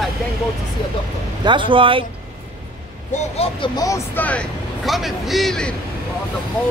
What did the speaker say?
Then go to see a doctor. That's right. For of the Most High cometh healing. For of the